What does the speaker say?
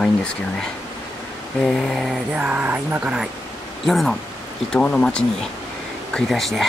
いいんですけどね。では今から夜の伊東の街に繰り出して。